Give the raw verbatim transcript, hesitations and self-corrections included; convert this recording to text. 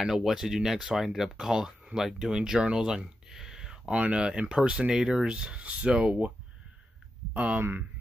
I know what to do next, so I ended up call like doing journals on on uh, impersonators. So, um.